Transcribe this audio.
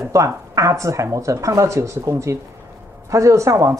断阿兹海默症，胖到90公斤，他就上网。